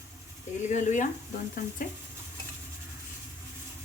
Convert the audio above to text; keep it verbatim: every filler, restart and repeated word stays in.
तेल घालूया दोन चमचे.